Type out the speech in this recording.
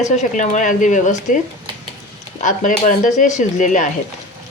गॅसवर शेकल्यामुळे अगदी व्यवस्थित आतमध्येपर्यंत ते शिजलेले आहेत.